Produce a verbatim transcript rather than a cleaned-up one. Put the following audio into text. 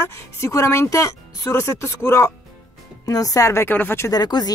Sicuramente sul rossetto scuro non serve che ve lo faccio vedere così.